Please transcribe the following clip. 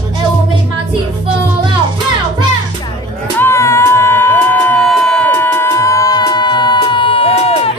It will make my teeth fall out. Pow, pow.